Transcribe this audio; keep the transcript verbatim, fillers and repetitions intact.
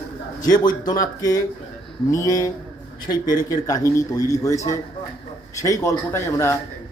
যে বৈদ্যনাথকে নিয়ে সেই পেরেকের কাহিনী তৈরি হয়েছে, সেই গল্পটাই আমরা।